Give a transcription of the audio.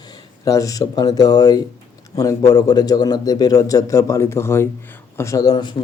রাস উৎসব পালিত হয়। অনেক বড় করে জগন্নাথ দেবের রথযাত্রা পালিত হয়। অসাধারণ।